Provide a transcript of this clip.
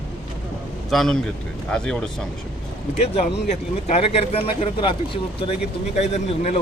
जाणून घेतोय. आज एवढंच सांगू शकतो. मग ते जाणून घेतलं. मी कार्यकर्त्यांना खरं तर अपेक्षित उत्तर आहे की तुम्ही काही जर निर्णय.